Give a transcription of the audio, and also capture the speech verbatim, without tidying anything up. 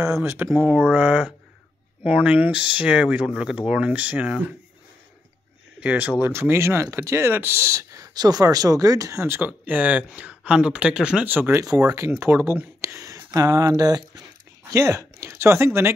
Um, there's a bit more uh, warnings. Yeah, we don't look at the warnings, you know. Here's all the information on it. But yeah, that's so far so good. And it's got uh, handle protectors on it, so great for working, portable. And uh, yeah, so I think the next